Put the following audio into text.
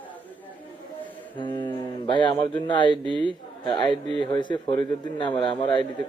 ভাই আমার জন্য আইডি, হ্যাঁ আইডি হয়েছে ফরিদউদ্দিন নামের, আমার আইডিতে।